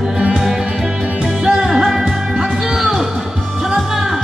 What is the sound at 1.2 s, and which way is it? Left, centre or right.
Music, centre.